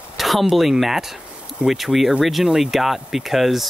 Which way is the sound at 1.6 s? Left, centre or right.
Centre.